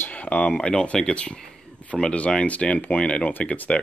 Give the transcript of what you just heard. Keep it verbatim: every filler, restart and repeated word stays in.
Um, I don't think it's, from a design standpoint, I don't think it's that